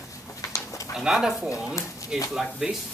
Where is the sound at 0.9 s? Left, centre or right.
Centre.